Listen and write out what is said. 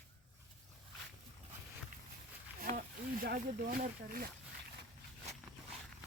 ಈ ಜಾಗದ ಓನರ್ ಕರಿಲ್ಲ.